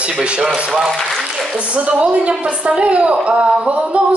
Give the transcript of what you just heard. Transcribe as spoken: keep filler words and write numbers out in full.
Спасибо еще раз вам. І з задоволенням представляю а, головного.